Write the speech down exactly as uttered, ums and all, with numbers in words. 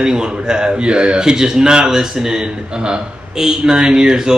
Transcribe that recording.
Anyone would have. Yeah, yeah. Kid just not listening. Uh huh. Eight, nine years old.